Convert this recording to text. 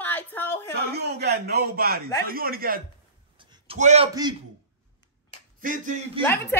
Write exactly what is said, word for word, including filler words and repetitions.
I told him. So you don't got nobody. So you only got twelve people. fifteen people. Let me tell